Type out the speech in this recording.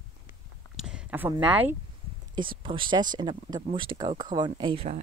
Nou, voor mij is het proces, en dat moest ik ook gewoon even.